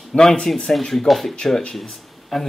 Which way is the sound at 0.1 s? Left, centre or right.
Centre.